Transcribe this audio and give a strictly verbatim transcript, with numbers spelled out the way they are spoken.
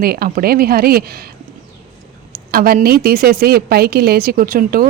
అప్పుడే విహారీ అవన్నీ తీసేసి పైకి లేచి కూర్చుంటూ.